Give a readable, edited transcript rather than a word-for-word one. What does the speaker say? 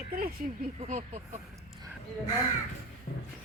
Tres y pico.